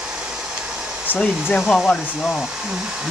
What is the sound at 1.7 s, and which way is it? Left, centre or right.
Speech, centre.